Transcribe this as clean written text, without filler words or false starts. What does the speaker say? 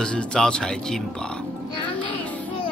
这是招财进宝。